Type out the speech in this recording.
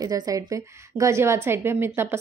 इधर साइड पे, गाजियाबाद साइड पे हमें इतना पसंद।